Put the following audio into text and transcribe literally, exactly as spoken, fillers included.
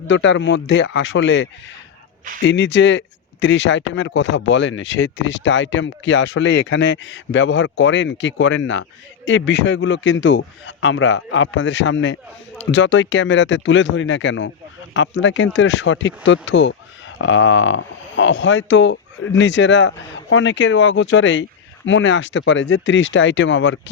খাদ্যটার মধ্যে আসলে ইনি যে তিরিশ আইটেমের কথা বলেন, সেই তিরিশটা আইটেম কি আসলে এখানে ব্যবহার করেন কি করেন না, এই বিষয়গুলো কিন্তু আমরা আপনাদের সামনে যতই ক্যামেরাতে তুলে ধরি না কেন, আপনারা কিন্তু এর সঠিক তথ্য হয়তো নিজেরা অনেকের অগোচরেই মনে আসতে পারে যে তিরিশটা আইটেম আবার কি।